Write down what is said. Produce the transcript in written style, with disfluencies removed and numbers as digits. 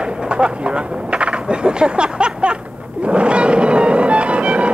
Fuck you, Rafa.